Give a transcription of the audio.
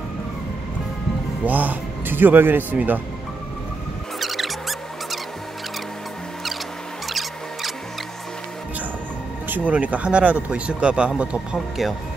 와, 드디어 발견했습니다. 자, 혹시 모르니까 하나라도 더 있을까봐 한번 더 파볼게요.